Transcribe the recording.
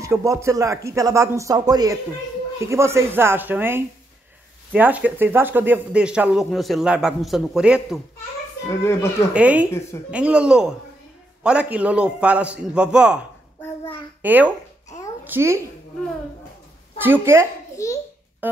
Eu boto o celular aqui pra ela bagunçar o coreto. O que que vocês acham, hein? Vocês acham que eu devo deixar a Lolô com meu celular bagunçando o coreto? Hein? Hein, Lolô? Olha aqui, Lolô fala assim, vovó. Vovó. Eu? Te? Te o quê? Te.